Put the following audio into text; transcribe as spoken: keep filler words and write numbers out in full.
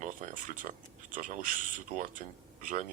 Północnej Afryce. Zdarzały się sytuacje, że.